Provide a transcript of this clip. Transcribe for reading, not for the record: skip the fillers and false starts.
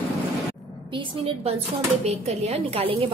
20 minute बंस को हमने bake कर लिया, निकालेंगे।